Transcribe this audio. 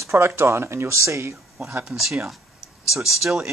Product on and you'll see what happens here. So it's still